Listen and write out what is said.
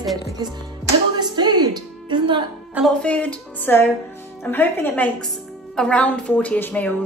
Because look at all this food. Isn't that a lot of food? So I'm hoping it makes around 40-ish meals.